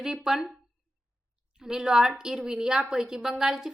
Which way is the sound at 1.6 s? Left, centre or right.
Centre.